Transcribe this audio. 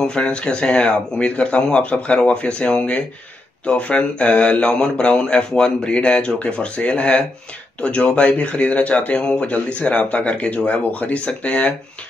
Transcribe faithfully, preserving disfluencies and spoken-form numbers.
Friends, कैसे हैं आप? उम्मीद करता हूं आप सब खैर वाफियत से होंगे। तो friend, Lohmann Brown F one breed है जो कि फॉर सेल है। तो जो भाई भी ख़रीदना चाहते हो वो जल्दी से राब्ता करके जो है वो ख़रीद सकते हैं।